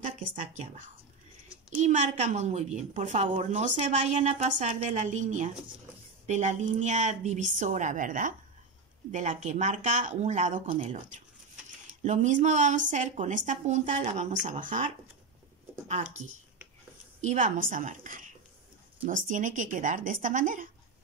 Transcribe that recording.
Que está aquí abajo. Y marcamos muy bien. Por favor, no se vayan a pasar de la línea divisora, ¿verdad? De la que marca un lado con el otro. Lo mismo vamos a hacer con esta punta, la vamos a bajar aquí. Y vamos a marcar. Nos tiene que quedar de esta manera.